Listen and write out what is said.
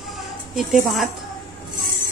इथे भात.